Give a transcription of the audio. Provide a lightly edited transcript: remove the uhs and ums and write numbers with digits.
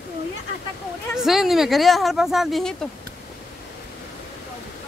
Hasta corriendo. Sí, ni me quería dejar pasar el viejito.